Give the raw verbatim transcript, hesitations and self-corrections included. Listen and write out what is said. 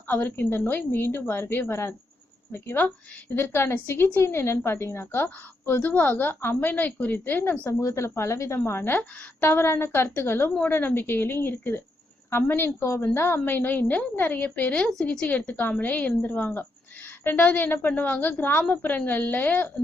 அவருக்கு இந்த நோய் மீண்டும் வரவே வராது. ஓகேவா? இதற்கான சிகிச்சைன்னு என்னன்னு பார்த்தீங்கன்னாக்கா, பொதுவாக அம்மை நோய் குறித்து நம் சமூகத்துல பலவிதமான தவறான கருத்துக்களும் மூட நம்பிக்கைகளும் இருக்குது. அம்மனின் கோபம் தான் அம்மை நோயின்னு நிறைய பேர் சிகிச்சை எடுத்துக்காமலே இருந்துருவாங்க. ரெண்டாவது என்ன பண்ணுவாங்க, கிராமப்புறங்கள்ல.